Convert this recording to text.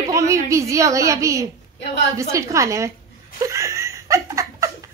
पोमी busy हो गई अभी बिस्किट खाने में।